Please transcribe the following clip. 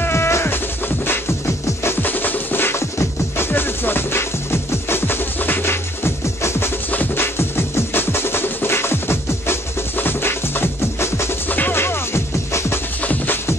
Hear this one.